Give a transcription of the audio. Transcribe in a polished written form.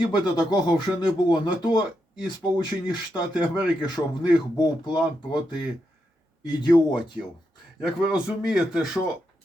Нібито такого вже не було. На то і Сполучені Штати Америки, щоб в них був план проти ідіотів. Як ви розумієте, що